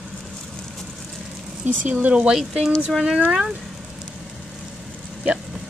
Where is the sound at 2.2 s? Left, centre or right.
Centre.